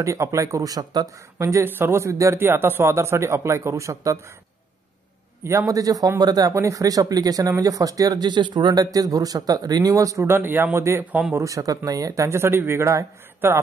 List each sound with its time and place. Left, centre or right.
0.0 s speech: right
1.6 s speech: right
2.3 s speech: right
5.4 s a man's voice: right
5.7 s speech: right
6.5 s speech: right
7.6 s speech: right
8.7 s speech: right
10.2 s a man's voice: right
11.3 s speech: right
12.3 s speech: right
13.4 s a man's voice: right